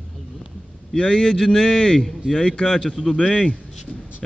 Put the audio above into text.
E aí, Ednei? E aí, Kátia, tudo bem?